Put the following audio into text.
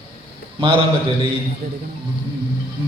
മാറാൻ പറ്റില്ല. ഈ.